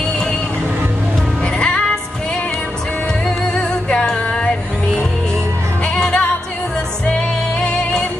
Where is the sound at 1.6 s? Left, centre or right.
Centre.